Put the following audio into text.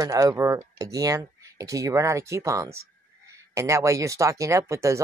And over again until you run out of coupons. And that way you're stocking up with those.